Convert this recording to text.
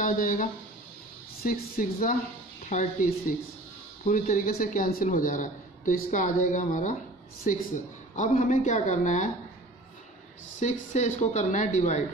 आ जाएगा 6 6 36, पूरी तरीके से कैंसिल हो जा रहा है, तो इसका आ जाएगा हमारा 6। अब हमें क्या करना है, 6 से इसको करना है डिवाइड।